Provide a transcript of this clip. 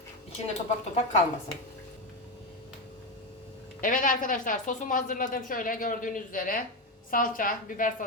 İçinde topak topak kalmasın. Evet arkadaşlar, sosumu hazırladım şöyle gördüğünüz üzere. Salça, biber.